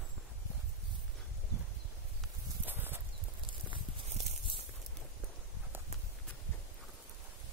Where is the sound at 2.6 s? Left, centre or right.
Centre.